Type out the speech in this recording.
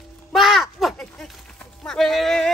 Mak. Wah, Mak. Weh.